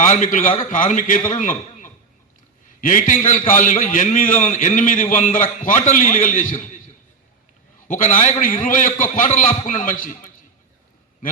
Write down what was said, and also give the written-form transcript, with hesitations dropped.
కార్మికులు కాక కార్మికేతరులు ఉన్నారు. 18 కాలనీలో 800 క్వార్టర్లు ఇలీగల్ చేశారు. ఒక నాయకుడు 21 క్వార్టర్లు ఆపుకున్నాడు మనిషి.